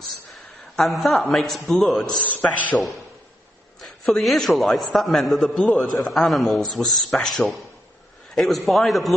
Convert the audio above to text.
And that makes blood special. For the Israelites, that meant that the blood of animals was special. It was by the blood